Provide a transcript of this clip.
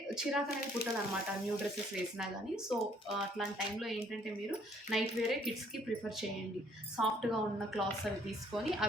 చిరాకు అనేది పుట్టదనమాట new dresses వేసినా కానీ. సో అట్లాంటి టైంలో ఏంటంటే మీరు నైట్ వేరే కిడ్స్కి ప్రిఫర్ చేయండి. సాఫ్ట్గా ఉన్న క్లాత్స్ అవి తీసుకొని.